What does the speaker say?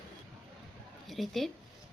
ಈ ರೀತಿ.